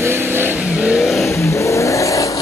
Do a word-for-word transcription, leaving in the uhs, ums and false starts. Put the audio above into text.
(no speech)